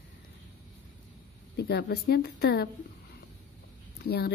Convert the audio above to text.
3 plusnya tetap. Yang